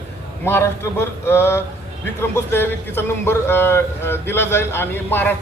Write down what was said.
महाराष्ट्रभर विक्रम भोसले या व्यक्तीचा नंबर दिला जाईल आणि महाराष्ट्र.